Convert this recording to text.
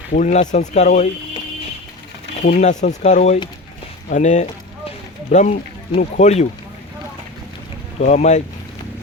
કુલના સંસ્કાર હોય, ખૂનના સંસ્કાર હોય અને બ્રહ્મનું ખોળ્યું તો આમાં.